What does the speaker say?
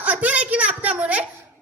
अतिरेकी वापरामुळे.